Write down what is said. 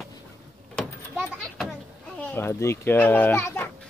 وهديك.